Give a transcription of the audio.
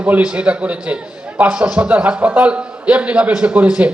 বলে সেটা করেছে। 500 শয্যার হাসপাতাল এমনিভাবে সে করেছে।